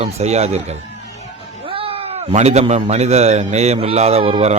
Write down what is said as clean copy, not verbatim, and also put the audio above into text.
செய்யாதீர்கள். மனித நேயம் இல்லாத ஒருவர்.